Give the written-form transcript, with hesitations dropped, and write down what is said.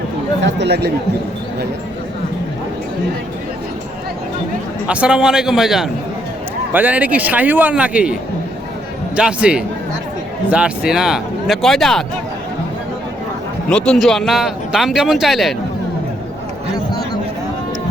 স্বাস্থ্য লাগলে বিক্রি ভাইয়া। আসসালামু আলাইকুম ভাইজান। ভাইজান, এটা কি শাহিওয়াল নাকি জার্সি? জার্সি না? না, কয় দাঁত? নতুন জোয়ান না? দাম কেমন চাইলেন?